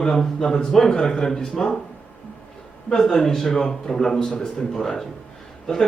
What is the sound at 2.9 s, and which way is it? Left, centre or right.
Speech, centre.